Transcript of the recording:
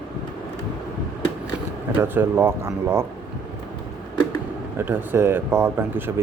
এটা হচ্ছে lock unlock, এটা হচ্ছে পাওয়ার ব্যাংক হিসেবে।